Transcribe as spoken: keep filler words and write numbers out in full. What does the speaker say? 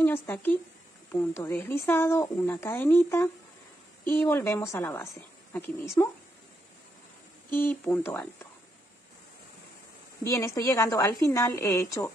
Hasta aquí, punto deslizado, una cadenita y volvemos a la base, aquí mismo, y punto alto. Bien, estoy llegando al final, he hecho